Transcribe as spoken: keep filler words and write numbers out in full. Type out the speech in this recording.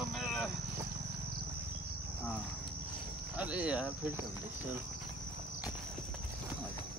हाँ, अरे यार फिर चल दे, चलो।